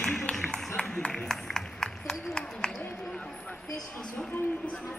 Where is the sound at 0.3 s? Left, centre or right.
Left.